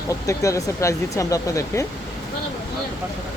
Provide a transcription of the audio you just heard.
প্রত্যেকটা ড্রেসের প্রাইস দিচ্ছি আমরা আপনাদেরকে।